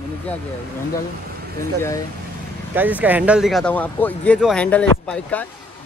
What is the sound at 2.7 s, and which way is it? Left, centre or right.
Speech, centre.